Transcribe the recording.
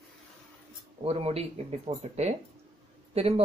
ஒரு முடி இப்படி போட்டுட்டு திரும்ப.